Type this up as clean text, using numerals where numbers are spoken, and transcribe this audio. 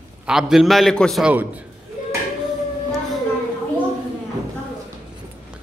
عبد الملك وسعود.